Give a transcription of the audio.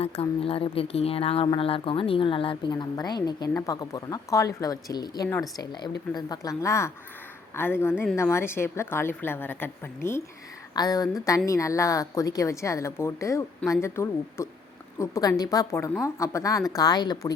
வணக்கம். எல்லோரும் எப்படி இருக்கீங்க? நாங்கள் ரொம்ப நல்லா இருக்கோங்க. நீங்களும் நல்லா இருப்பீங்க நம்புகிறேன். இன்றைக்கி என்ன பார்க்க போகிறோன்னா, காலிஃப்ளவர் சில்லி என்னோடய ஸ்டைலில் எப்படி பண்ணுறதுன்னு பார்க்கலாங்களா? அதுக்கு வந்து இந்த மாதிரி ஷேப்பில் காலிஃப்ளவரை கட் பண்ணி அதை வந்து தண்ணி நல்லா கொதிக்க வச்சு அதில் போட்டு மஞ்சத்தூள், உப்பு கண்டிப்பாக போடணும். அப்போ தான் அந்த காயில்.